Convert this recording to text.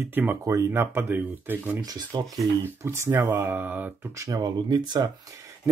Koji napadaju te goniče stoke i pucnjava, tučnjava ludnica.